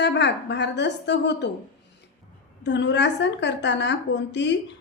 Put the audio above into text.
भाग भारदस्त होतो. धनुरासन करताना कोणती